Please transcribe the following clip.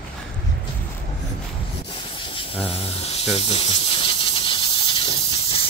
Көрдүңүзбү?